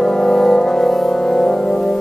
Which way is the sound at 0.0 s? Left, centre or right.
Centre.